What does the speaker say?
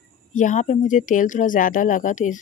यहाँ पे मुझे तेल थोड़ा ज़्यादा लगा तो इस।